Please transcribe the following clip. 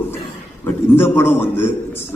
but இந்த படம் வந்து இட்ஸ்